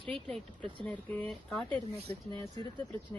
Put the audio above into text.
Street light பிரச்சனை இருக்கு, காட்டெருமை பிரச்சனை, சிறுத்தை பிரச்சனை.